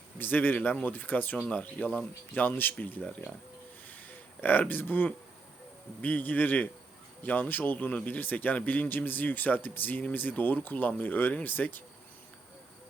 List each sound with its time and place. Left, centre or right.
0.2 s speech: left
2.4 s speech: left
3.8 s a sound: left
6.0 s speech: left